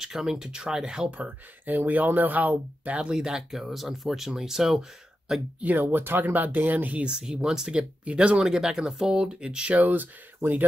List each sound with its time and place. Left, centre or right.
0.0 s speech: centre
1.1 s speech: right
3.0 s speech: centre
5.8 s speech: right
7.1 s speech: centre
8.0 s speech: right
8.4 s speech: centre
9.8 s speech: right